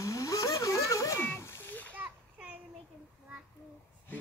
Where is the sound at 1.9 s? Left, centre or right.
Right.